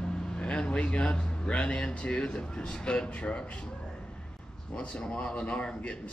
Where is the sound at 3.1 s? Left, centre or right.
Left.